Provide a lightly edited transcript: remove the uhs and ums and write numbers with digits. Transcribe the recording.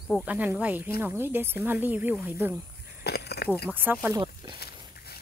ปลูกอันนั้นไว้พี่น้องเอ้ย เดี๋ยวสิมารีวิวให้เบิ่ง ปลูกหมากเสาวรส